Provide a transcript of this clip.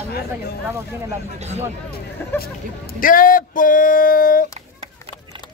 Mierda y el jurado tiene la decisión. ¡Tiempo!